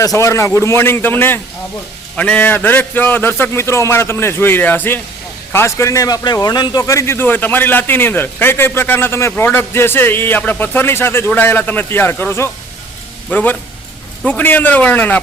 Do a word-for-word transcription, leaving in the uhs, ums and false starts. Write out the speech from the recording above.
સવારના good morning તમને. હા, બોલો. અને દરેક દર્શક મિત્રો અમારા તમને જોઈ રહ્યા છે. ખાસ કરીને આપણે વર્ણન તો કરી દીધું હોય, તમારી લાતીની અંદર કઈ કઈ પ્રકારના તમે પ્રોડક્ટ જે છે એ આપણે પથ્થરની સાથે જોડાયેલા તમે તૈયાર કરો છો, બરોબર? ટૂંકની અંદર વર્ણન આપો.